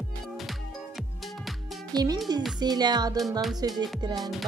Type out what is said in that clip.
Yemin dizisiyle adından söz ettiren